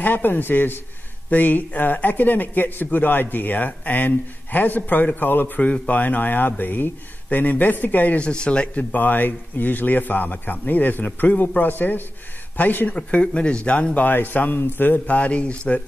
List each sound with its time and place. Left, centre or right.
0.0 s a man's voice: left
8.2 s a man's voice: left
12.9 s a man's voice: left
14.1 s a man's voice: left